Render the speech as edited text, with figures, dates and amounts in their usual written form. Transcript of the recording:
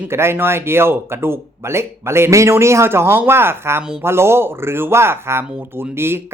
ก็ได้น้อยเดียว กระดูกบะเล็กบะเล่น เมนูนี้เฮาจะฮ้องว่าขาหมูพะโล้ หรือว่าขาหมูตุ๋นดี